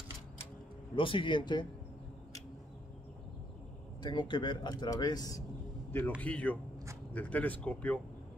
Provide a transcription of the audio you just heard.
Lo siguiente, tengo que ver a través del ojillo del telescopio.